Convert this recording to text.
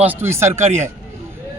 वास्तू ही सरकारी आहे.